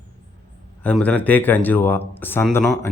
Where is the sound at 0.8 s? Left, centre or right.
Centre.